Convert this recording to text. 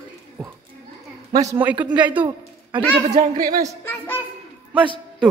Mas mau ikut nggak itu? Adik dapat jangkrik, Mas. Mas, Mas. Mas, tuh.